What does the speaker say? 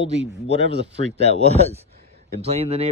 Whatever the freak that was, and playing the neighbor.